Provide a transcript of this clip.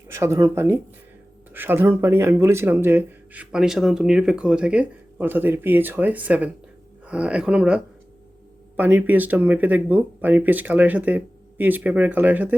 সাধারণ পানি। সাধারণ পানি আমি বলেছিলাম যে পানি সাধারণত নিরপেক্ষ হয়ে থাকে, অর্থাৎ এর পিএইচ হয় 7। এখন আমরা পানির পিএইচটা মেপে দেখব, পানির পিএইচ কালারের সাথে পিএইচ পেপারের কালারের সাথে।